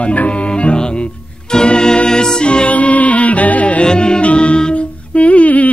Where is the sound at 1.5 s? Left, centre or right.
Centre; by 3.8 s left.